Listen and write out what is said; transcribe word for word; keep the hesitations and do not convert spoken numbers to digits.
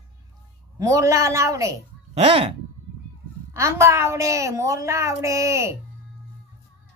મોરલા આવડે. હે? આંબા આવડે, મોરલા આવડે.